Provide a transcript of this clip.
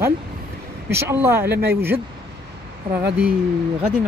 ان شاء الله على ما يوجد راه غادي.